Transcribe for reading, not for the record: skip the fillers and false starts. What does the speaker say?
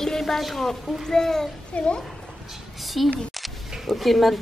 Il est pas grand ouvert. C'est bon? Si. Ok, maintenant.